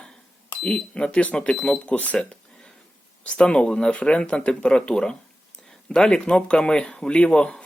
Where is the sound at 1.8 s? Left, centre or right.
Left.